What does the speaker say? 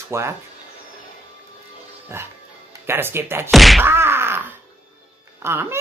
Whack. Gotta skip that shit. Ah! Aw,